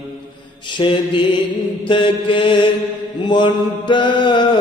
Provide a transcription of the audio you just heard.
সেদিন থেকে মনটা।